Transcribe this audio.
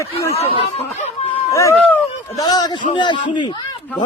কি হয়েছে? এই, দাঁড়া, আগে শুনে আয়, শুনি।